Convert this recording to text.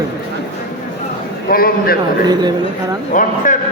কলম দিয়ে করে। অর্থের।